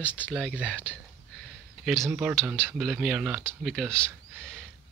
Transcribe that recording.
Just like that. It's important, believe me or not, because